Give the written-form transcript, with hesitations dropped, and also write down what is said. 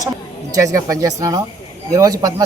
ఇన్ఛార్జ్గా పనిచేస్తున్నాను. ఈరోజు పద్మ.